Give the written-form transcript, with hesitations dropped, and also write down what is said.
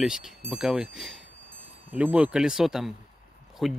Колесики боковые. Любое колесо там, хоть.